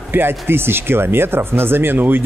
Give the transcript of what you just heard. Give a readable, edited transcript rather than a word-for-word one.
5000 километров на замену уйдет.